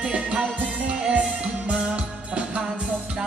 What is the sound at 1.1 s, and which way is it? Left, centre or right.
Music, right.